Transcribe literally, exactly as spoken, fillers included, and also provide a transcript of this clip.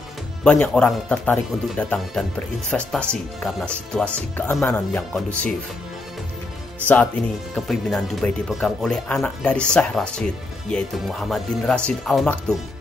Banyak orang tertarik untuk datang dan berinvestasi karena situasi keamanan yang kondusif. Saat ini, kepemimpinan Dubai dipegang oleh anak dari Sheikh Rashid, yaitu Muhammad bin Rashid Al Maktoum.